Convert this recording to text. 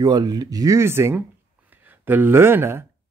You are using the learner.